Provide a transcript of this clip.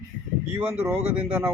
ಈ ಒಂದು ರೋಗದಿಂದ ನಾವು.